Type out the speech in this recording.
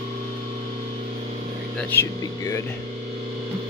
All right, that should be good.